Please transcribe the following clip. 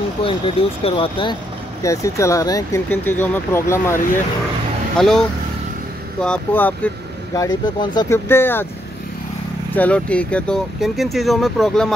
उनको इंट्रोड्यूस करवाते हैं कैसे चला रहे हैं, किन किन चीज़ों में प्रॉब्लम आ रही है। हेलो, तो आपको आपकी गाड़ी पे कौन सा फिफ्थ डे है आज? चलो ठीक है, तो किन किन चीज़ों में प्रॉब्लम?